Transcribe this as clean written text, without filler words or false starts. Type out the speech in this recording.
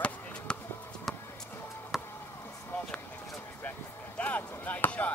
Right? Call that when they get over your back like that. That's a nice shot.